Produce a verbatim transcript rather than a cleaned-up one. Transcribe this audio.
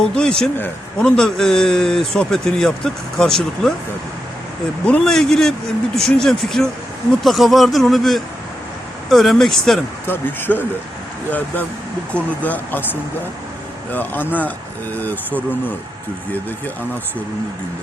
Olduğu için Evet. onun da e, sohbetini yaptık karşılıklı. Tabii. E, bununla ilgili bir düşüncem, fikri mutlaka vardır. Onu bir öğrenmek isterim. Tabii şöyle, yani ben bu konuda aslında e, ana e, sorunu, Türkiye'deki ana sorunu gündem.